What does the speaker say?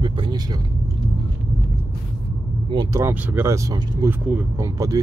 Принесет. Вон Трамп собирается в гольф-клубе, по-моему, по